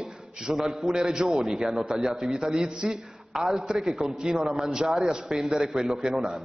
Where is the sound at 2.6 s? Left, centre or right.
Centre.